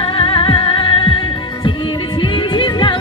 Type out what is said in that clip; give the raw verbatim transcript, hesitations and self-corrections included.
请你轻轻。